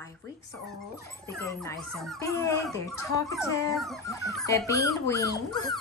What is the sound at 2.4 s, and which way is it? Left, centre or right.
Speech, centre.